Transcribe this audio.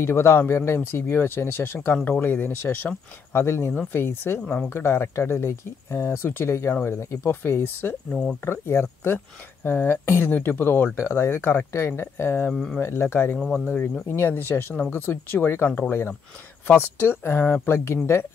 20 ആമ്പിയറിന്റെ MCB വെച്ചതിന് ശേഷം control ചെയ്തതിന് ശേഷം അതിൽ നിന്നും ഫേസ് നമുക്ക് ഡയറക്റ്റായിട്ട് ഇതിലേക്ക് സ്വിച്ചിലേക്കാണ് വരുന്നത്. ഇപ്പോൾ face, neutral, earth, 230 volt, അതായത് കറക്റ്റ് അതിന്റെ എല്ലാ കാര്യങ്ങളും വന്നു കഴിഞ്ഞു. ഇനി അതിന് ശേഷം നമുക്ക് സ്വിച്ച് വഴി കൺട്രോൾ ചെയ്യണം. ഫസ്റ്റ് പ്ലഗിന്റെ